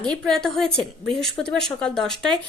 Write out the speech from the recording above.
আগেই প্রয়াত হয়েছেন। বৃহস্পতিবার সকাল 10টায়।